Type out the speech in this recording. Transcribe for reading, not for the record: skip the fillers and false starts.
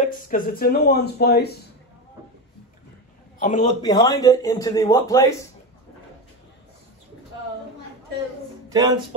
Because it's in the ones place. I'm going to look behind it into the what place? Tens. Tens.